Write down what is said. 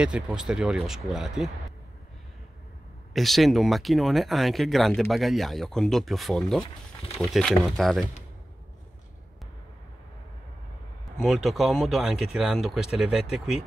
Vetri posteriori oscurati. Essendo un macchinone ha anche il grande bagagliaio con doppio fondo, potete notare, molto comodo anche tirando queste levette qui.